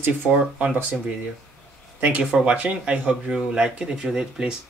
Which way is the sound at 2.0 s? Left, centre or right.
Right.